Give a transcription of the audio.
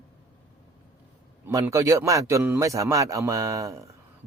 มันก็เยอะมากจนไม่สามารถเอามา